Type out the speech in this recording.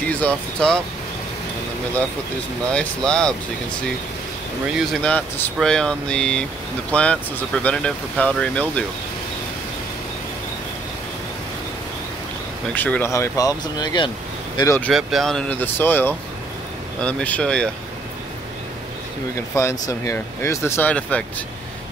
Cheese off the top, and then we're left with these nice labs. You can see, and we're using that to spray on the plants as a preventative for powdery mildew. Make sure we don't have any problems, and then again, it'll drip down into the soil. And let me show you. See if we can find some here. Here's the side effect.